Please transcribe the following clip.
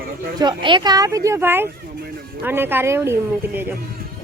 જો એક આ આપી દો ભાઈ અને એક આ રેવડી મૂકી દેજો.